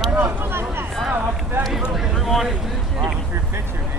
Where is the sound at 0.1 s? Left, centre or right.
Right.